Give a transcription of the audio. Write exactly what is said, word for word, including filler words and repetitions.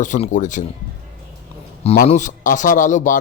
দর্শন করেছেন। মানুষ আশার আলো।